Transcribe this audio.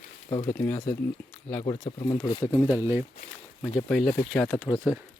पाहू शकता तुम्ही, असं लागवडचं प्रमाण थोडंसं कमी झालेलं आहे, म्हणजे पहिल्यापेक्षा आता थोडंसं.